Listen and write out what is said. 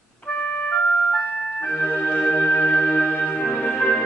(no speech)